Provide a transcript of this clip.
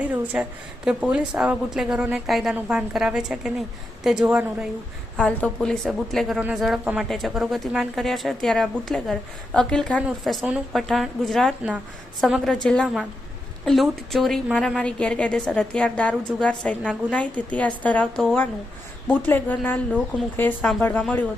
રહ્યું છે કે પોલીસ આવા બુટલેગરોને કાયદાનું ભાન કરાવે છે કે નહીં તે જોવાનું રહ્યું. હાલ તો પોલીસે બુટલેગરોને ઝડપવા માટે ચક્રો ગતિમાન કર્યા છે. ત્યારે આ બુટલેગર અકીલ ખાન ઉર્ફે સોનુ પઠાણ ગુજરાતના સમગ્ર જિલ્લામાં લૂંટ, ચોરી, મારામારી, ગેરકાયદેસર હથિયાર, દારૂ, જુગાર સહિતના ગુનાહિત ઇતિહાસ ધરાવતો હોવાનું બુટલેગરના લોકમુખે સાંભળવા મળ્યું હતું.